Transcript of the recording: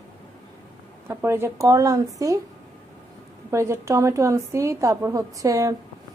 তারপরে যে করলা আনছি, তারপরে যে টমেটো আনছি, তারপর হচ্ছে